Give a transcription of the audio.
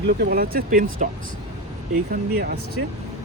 এগুলোকে বলা হচ্ছে পেন স্টকস। এইখান দিয়ে আসছে।